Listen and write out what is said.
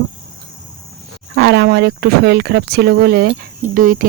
আর আমার একটু শরীর খারাপ ছিল বলে 2-3।